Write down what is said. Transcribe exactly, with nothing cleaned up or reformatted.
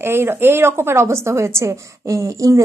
এই এই রকমের অবস্থা হয়েছে ইংরেজ।